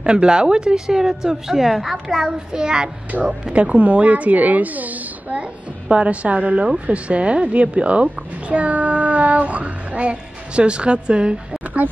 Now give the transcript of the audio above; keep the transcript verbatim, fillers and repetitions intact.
Een blauwe Triceratops, ja. Een blauwe Triceratops. Kijk hoe mooi het hier is. Parasaurolophus, hè? Die heb je ook. Zo Zo schattig.